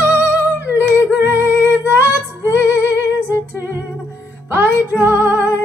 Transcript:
Only grave that's visited by dry.